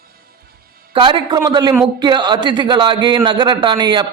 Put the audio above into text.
ಕಾರ್ಯಕ್ರಮದಲ್ಲಿ ಮುಖ್ಯ ಅತಿಥಿಗಳಾಗಿ ನಗರ ಠಾಣೆಯ